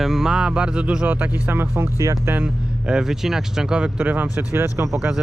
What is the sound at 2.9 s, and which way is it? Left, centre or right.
Speech, centre.